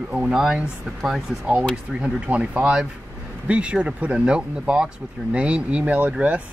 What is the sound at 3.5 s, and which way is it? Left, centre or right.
Speech, centre.